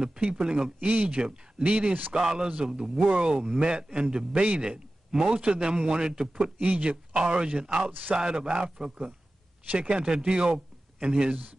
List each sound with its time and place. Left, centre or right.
0.2 s a man's voice: right
6.6 s speech: right
7.2 s speech: right
7.9 s speech: right
8.2 s a man's voice: centre